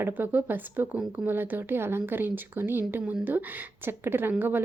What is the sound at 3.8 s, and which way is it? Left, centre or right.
Speech, right.